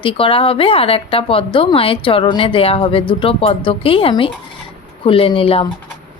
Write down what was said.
করা হবে আর একটা পদ্ম মায়ের চরণে দেয়া হবে। দুটো পদ্মকেই আমি খুলে নিলাম।